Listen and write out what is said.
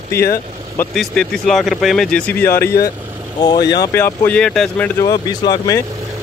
है 32-33 लाख रुपए में जेसीबी आ रही है। और यहाँ पे आपको ये अटैचमेंट जो है 20 लाख में।